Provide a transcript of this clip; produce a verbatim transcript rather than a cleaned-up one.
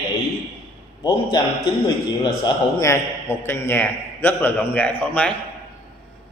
Tỷ bốn trăm chín mươi triệu là sở hữu ngay một căn nhà rất là rộng rãi thoải mái.